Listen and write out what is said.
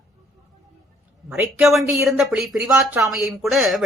மறைக்க வேண்டியிருந்த பிரிவாற்றாமையையும் கூட.